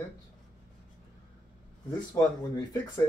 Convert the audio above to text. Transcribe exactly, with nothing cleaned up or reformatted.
This one, when we fix it,